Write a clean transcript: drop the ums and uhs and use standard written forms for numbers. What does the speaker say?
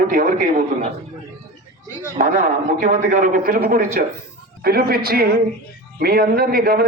ఎవరికి వేయబోతున్నారు? మన ముఖ్యమంత్రి గారు ఒక పిలుపు కూడా ఇచ్చారు. పిలుపిచ్చి మీ అందరినీ.